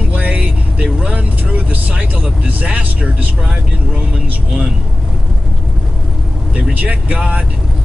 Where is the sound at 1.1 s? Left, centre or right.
Right.